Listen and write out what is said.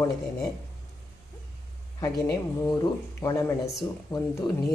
ತಗೊಂಡಿದ್ದೇನೆ. ಹಾಗೆಯೇ 3 ಒಣಮೆಣಸು, 1.